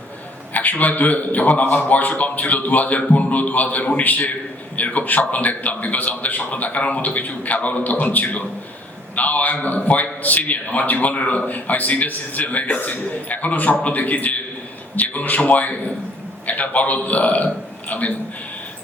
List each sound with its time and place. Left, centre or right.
0.5 s a man's voice: left